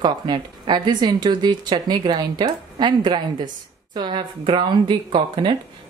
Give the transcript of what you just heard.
Coconut. Add this into the chutney grinder and grind this. So I have ground the coconut.